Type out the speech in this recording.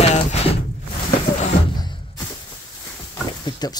Have picked up.